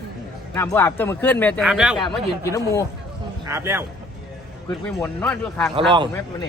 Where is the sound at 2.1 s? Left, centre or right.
Centre.